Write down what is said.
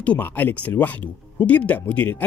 مع أليكس لوحده. وبيبدأ مدير الأمن.